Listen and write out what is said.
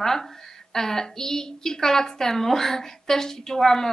I kilka lat temu też ćwiczyłam.